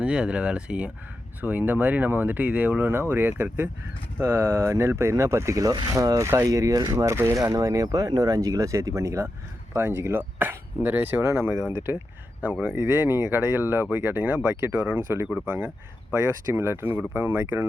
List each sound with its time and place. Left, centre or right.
0.0 s speech: centre
2.9 s speech: right
6.5 s speech: right
7.4 s speech: right
11.2 s speech: right
11.7 s speech: right